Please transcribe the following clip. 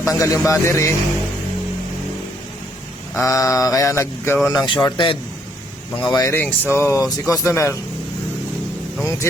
Tanggal yung battery. Kaya nagkaroon ng shorted mga wiring. So si customer, nung